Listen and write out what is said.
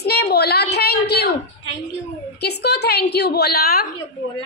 ने बोला thank you. Thank you. किसको thank you बोला? बोला।